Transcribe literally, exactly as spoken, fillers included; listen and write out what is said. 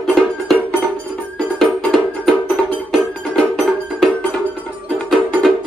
(no speech)